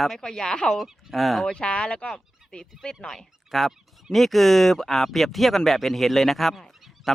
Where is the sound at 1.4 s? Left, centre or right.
Left.